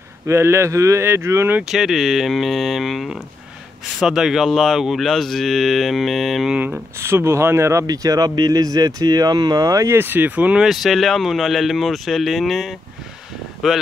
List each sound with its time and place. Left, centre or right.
0.3 s speech: right
1.6 s speech: centre
7.0 s speech: right
7.8 s speech: right
9.8 s speech: right
10.6 s speech: centre